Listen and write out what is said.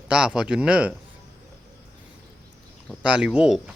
ต้าฟอร์จูเนอร์ โตต้ารีโว